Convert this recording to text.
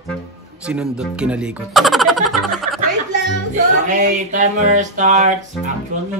Sinundot kinalikot. Wait lang. Sorry. Okay, timer starts actually.